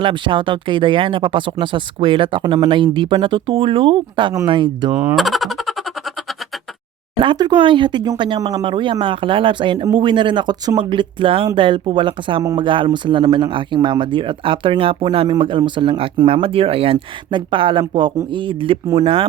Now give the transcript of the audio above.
Love, shoutout kay Diana, papasok na sa eskwela at ako naman ay hindi pa natutulog. Taknay do. And after ko nga ihatid yung kanyang mga maruya, mga kalalabs, ayan, umuwi na rin ako at sumaglit lang dahil po walang kasamang mag-aalmusal na naman ng aking mama dear. At after nga po namin mag-almusal ng aking mama dear, ayan, nagpaalam po akong iidlip muna.